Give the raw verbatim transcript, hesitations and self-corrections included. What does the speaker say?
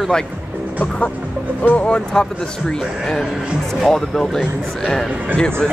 Like on top of the street and all the buildings, and it was.